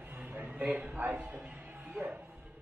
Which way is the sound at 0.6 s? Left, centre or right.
Right.